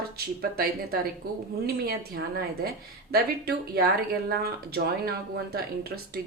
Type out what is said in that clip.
March 25ನೇ ತಾರೀಕು ಹುಣ್ಣಿಮೆಯ ಧ್ಯಾನ ಇದೆ. ದಯವಿಟ್ಟು ಯಾರಿಗೆಲ್ಲ ಜಾಯಿನ್ ಆಗುವಂಥ ಇಂಟ್ರೆಸ್ಟ್.